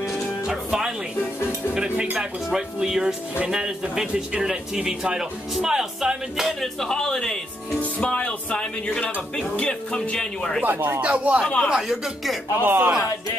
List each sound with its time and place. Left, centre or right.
0.5 s music: centre
2.1 s speech: centre
6.6 s speech: centre
10.6 s speech: right
11.0 s speech: centre
11.4 s speech: centre
11.7 s speech: centre
12.5 s speech: right